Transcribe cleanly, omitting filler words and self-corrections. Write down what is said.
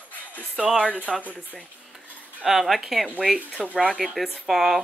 It's so hard to talk with this thing. I can't wait to rock it this fall.